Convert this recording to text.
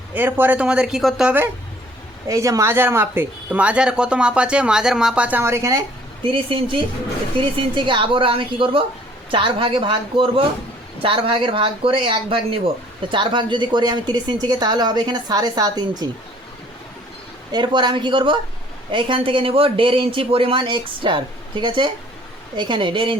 এরপরে তোমাদের কি করতে হবে, এই যে মাজার মাপে, তো মাজার কত মাপ আছে, মাজার মাপ আছে আমার এখানে 30 ইঞ্চি। তো 30 ইঞ্চিকে আবারও আমি কি করব, 4 ভাগে ভাগ করব। 4 ভাগের ভাগ করে এক ভাগ নিব। তো 4 ভাগ যদি করি আমি 30 ইঞ্চিকে, তাহলে হবে এখানে 7.5 ইঞ্চি। এরপর আমি কি করব, এইখান থেকে নেব 1.5 ইঞ্চি পরিমাণ এক্সট্রা, ঠিক আছে, এখানে 1.5 ইঞ্চি।